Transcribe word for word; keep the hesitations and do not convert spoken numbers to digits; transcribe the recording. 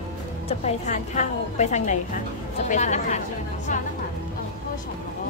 จะไปทานข้าวไปทางไหนคะ จะไปทาน ร้านอาหารใช่ไหมคะร้านอาหารเออเข้าช็อปแล้วก็